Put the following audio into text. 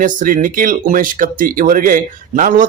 ಶ್ರೀ ನಿಖಿಲ್ ಉಮೇಶ್ ಕತ್ತಿ ಇವರಿಗೆ 40.